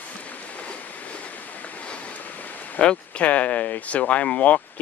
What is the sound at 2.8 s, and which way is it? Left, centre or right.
Speech, left.